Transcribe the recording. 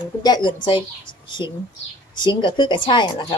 คุณยายเอิ้นใส่ขิง ขิงก็คือกระชายนั่นล่ะค่ะ